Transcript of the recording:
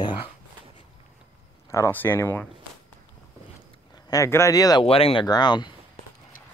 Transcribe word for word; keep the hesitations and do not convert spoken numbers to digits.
Yeah. I don't see any more. Yeah, good idea that wetting the ground.